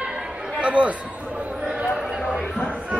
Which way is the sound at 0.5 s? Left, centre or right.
Right.